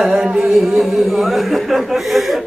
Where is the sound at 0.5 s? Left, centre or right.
Centre.